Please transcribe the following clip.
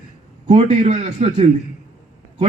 1,20,00,000 వచ్చింది.